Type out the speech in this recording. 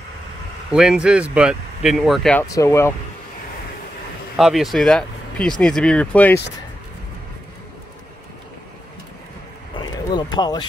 Lenses, but didn't work out so well. Obviously that piece needs to be replaced. A little polish.